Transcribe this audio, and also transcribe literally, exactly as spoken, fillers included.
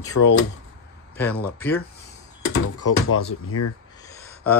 Control panel up here, little coat closet in here. Uh,